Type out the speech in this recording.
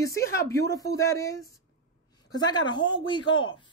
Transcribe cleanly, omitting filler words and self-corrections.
You see how beautiful that is? Because I got a whole week off.